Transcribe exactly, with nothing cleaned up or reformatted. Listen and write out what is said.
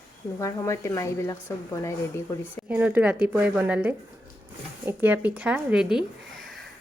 নোহোৱাৰ সময়তে মায়ে এইবিলাক চব বনাই ৰেডি কৰিছে। সেইখনতো ৰাতিপুৱাই বনালে। এতিয়া পিঠা ৰেডি।